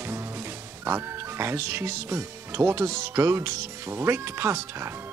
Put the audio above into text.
But as she spoke, Tortoise strode straight past her.